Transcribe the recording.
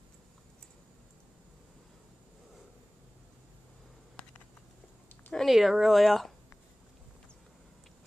I need Aurelia.